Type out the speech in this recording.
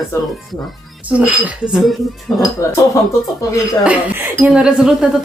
Rezolutna. Co znaczy rezolutna? Cofam to, co powiedziałam. Nie no, rezolutne to.